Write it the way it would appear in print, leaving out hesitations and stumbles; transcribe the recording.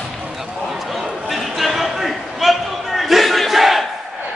District champs on 3. 1, 2, 3. District champs!